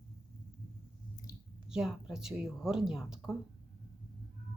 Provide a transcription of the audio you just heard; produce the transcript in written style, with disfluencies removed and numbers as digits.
Я працюю горнятком.